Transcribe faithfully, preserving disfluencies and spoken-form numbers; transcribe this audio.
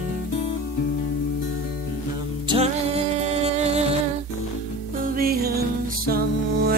And I'm tired of being somewhere.